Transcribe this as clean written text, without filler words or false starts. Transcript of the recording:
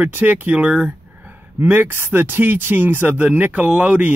Particular, mixed the teachings of the Nicolaitans.